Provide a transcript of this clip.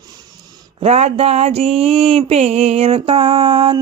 રાધાજી પહેરતા.